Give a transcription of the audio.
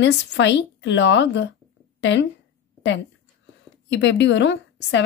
-5 log 10 10. இப்போ எப்படி வரும்? 7.